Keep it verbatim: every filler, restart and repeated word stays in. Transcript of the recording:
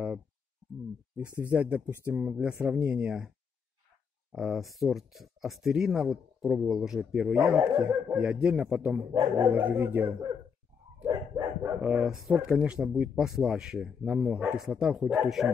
Если взять, допустим, для сравнения сорт Астерина, вот пробовал уже первые ягодки, я отдельно потом выложу видео. Сорт, конечно, будет послаще намного, кислота уходит очень.